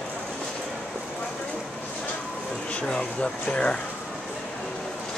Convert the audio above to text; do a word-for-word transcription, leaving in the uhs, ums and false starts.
Bookshelves up there.